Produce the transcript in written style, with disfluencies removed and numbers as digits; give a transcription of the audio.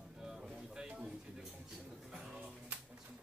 Mă uitai în funcție de cum sunt.